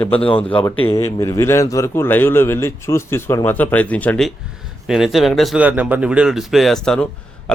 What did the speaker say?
ఇబ్బందిగా ఉంది కాబట్టి మీరు వీలైనంత వరకు లైవ్లో వెళ్ళి చూసి తీసుకోవడానికి మాత్రం ప్రయత్నించండి. నేనైతే వెంకటేశ్వర గారి నెంబర్ని వీడియోలో డిస్ప్లే చేస్తాను.